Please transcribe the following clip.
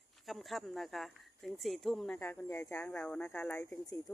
ค่ำๆนะคะ ถึง4 ทุ่มนะคะ คุณยายช้างเรานะคะไลฟ์ถึง4 ทุ่ม